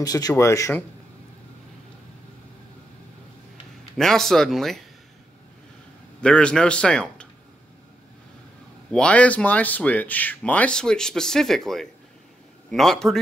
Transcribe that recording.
Situation. Now suddenly, there is no sound. Why is my switch specifically, not producing?